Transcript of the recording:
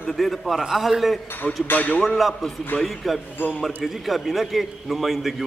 د دې لپاره اهل دی او چې باجوړ لا په صوبایي په مرکزي کابینه کې نمایندګي.